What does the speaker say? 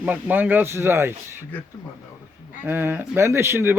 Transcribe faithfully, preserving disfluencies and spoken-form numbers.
Bak mangal size ait. Su gitti mi ana orası? Ee, ben de şimdi.